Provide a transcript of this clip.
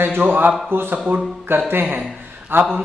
जो आपको सपोर्ट करते हैं, आप उन।